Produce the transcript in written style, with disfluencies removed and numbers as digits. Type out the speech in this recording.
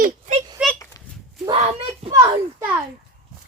Cyk, cyk! Mamy portal!